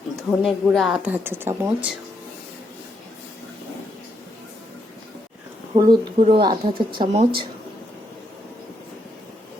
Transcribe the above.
ধনে গুঁড়া আধা চা চামচ, হলুদ গুঁড়ো আধা চা চামচ।